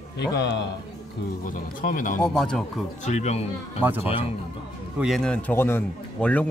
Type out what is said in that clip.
얘가 그거잖아. 처음에 나오는. 어, 맞아. 그 질병. 맞아. 재앙인가? 그리고 얘는 저거는 원룡.